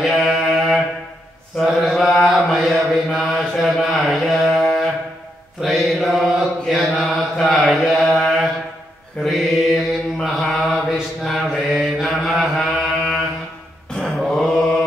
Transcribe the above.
सर्वामयविनाशनाय त्रैलोक्यनाथाय ह्रीं महाविष्णवे नमः।